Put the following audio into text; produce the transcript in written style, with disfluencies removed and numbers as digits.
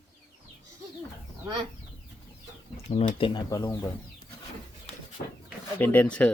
เอามา น้องเนยเต้นให้ป้าลุงเบิ่ง เป็นแดนเซอร์